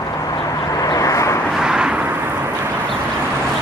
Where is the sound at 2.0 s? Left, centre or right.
Right.